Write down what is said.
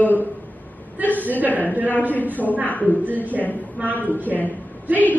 这10个人就要去抽那5支签，妈祖签。所以。